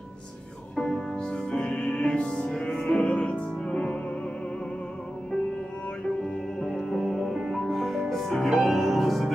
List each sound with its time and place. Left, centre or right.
1.1 s music: centre
6.0 s music: centre